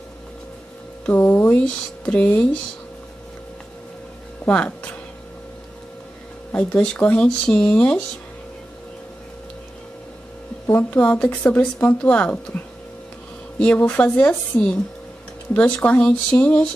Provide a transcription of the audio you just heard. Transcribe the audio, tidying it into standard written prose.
2, 3, 4. Aí, duas correntinhas. Ponto alto aqui sobre esse ponto alto. E eu vou fazer assim, duas correntinhas.